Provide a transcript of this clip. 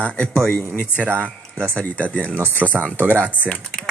E poi inizierà la salita del nostro santo. Grazie.